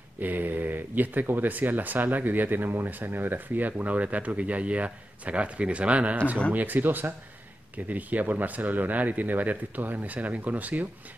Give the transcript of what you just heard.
Y este, como te decía, es la sala, que hoy día tenemos una escenografía con una obra de teatro que ya se acaba este fin de semana, ha sido muy exitosa, que es dirigida por Marcelo Leonard y tiene varios artistas en escena bien conocidos.